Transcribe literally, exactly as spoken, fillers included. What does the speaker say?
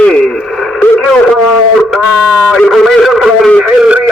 Thank you for uh, information from Henry.